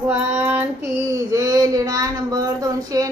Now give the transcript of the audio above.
भगवान की जय. लीळा नंबर 200.